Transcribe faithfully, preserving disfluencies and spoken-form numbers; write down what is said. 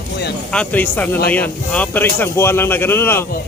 Po yan. Ah, three star na lang yan. Ah, pero isang buwan lang na gano'n, ano?